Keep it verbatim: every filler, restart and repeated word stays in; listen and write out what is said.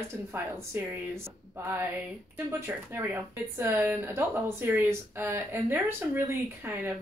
Dresden Files series by Jim Butcher. There we go. It's an adult level series, uh, and there are some really kind of